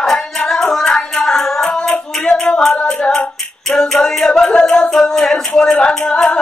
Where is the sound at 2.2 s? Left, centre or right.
Centre.